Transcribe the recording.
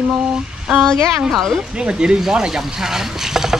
Mua ghé ăn thử. Nếu mà chị đi đó là vòng xa lắm.